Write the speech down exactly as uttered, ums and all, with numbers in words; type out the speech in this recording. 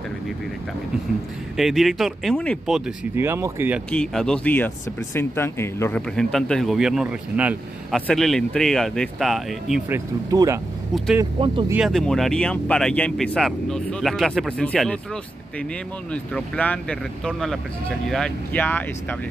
Intervenir directamente. Uh-huh. Eh, director, en una hipótesis, digamos que de aquí a dos días se presentan eh, los representantes del gobierno regional a hacerle la entrega de esta eh, infraestructura, ¿ustedes cuántos días demorarían para ya empezar nosotros, las clases presenciales? Nosotros tenemos nuestro plan de retorno a la presencialidad ya establecido.